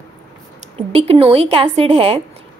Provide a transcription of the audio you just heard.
डिकनोइक acid है।